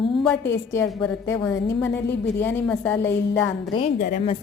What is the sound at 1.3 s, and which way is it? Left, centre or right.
A woman's voice, centre.